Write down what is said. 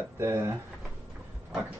There. I could